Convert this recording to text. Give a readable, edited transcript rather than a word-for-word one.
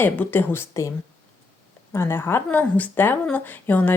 Має бути густим. У мене гарно, густе воно, його.